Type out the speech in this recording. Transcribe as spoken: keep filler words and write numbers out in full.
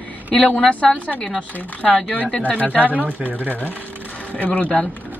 Y luego una salsa que no sé, o sea, yo intento La, la salsa hace imitarlo. Mucho, yo creo, ¿eh? Es brutal.